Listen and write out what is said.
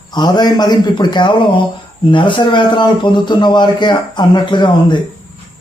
ఆదాయ మదింపు ఇప్పుడు కేవలం నెలసరి వేతనాలు పొందుతున్న వారికే అన్నట్లుగా ఉంది.